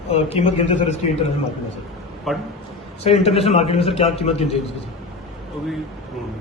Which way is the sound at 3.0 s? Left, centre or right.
Left.